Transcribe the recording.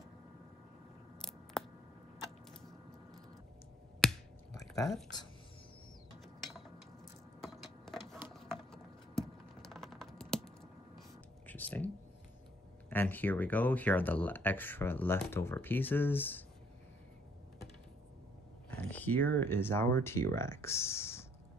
Like that. Interesting. And here we go. Here are the extra leftover pieces. And here is our T-Rex.